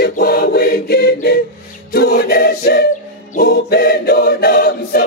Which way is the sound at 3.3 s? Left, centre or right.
Left.